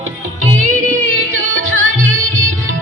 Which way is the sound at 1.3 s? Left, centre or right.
Right.